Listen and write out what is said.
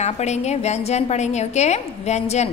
क्या पढ़ेंगे? व्यंजन पढ़ेंगे। ओके, व्यंजन।